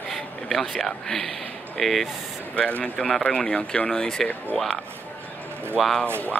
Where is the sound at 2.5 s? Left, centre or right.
Left.